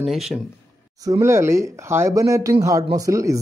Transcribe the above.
Similarly, hibernating heart muscle is